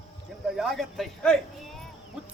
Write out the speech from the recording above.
இந்த யாகத்தை.